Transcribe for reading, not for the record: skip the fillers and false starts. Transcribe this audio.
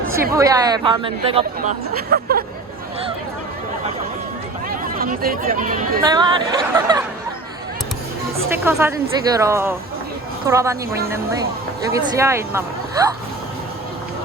시부야의 밤은 뜨겁다. 잠들지 않는 내 말이. 스티커 사진 찍으러 돌아다니고 있는데 여기 지하에 있나 봐요.